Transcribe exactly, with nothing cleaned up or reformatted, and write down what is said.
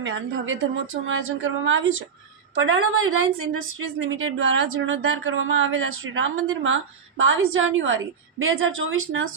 દરમિયાન ભવ્ય ધર્મોત્સવનું આયોજન કરવામાં આવ્યું છે. પડાણામાં Reliance industries limited દ્વારા જીર્ણોદ્ધાર કરવામાં આવેલા શ્રી રામ મંદિરમાં બાવીસ જાન્યુઆરી બે હજાર ચોવીસના.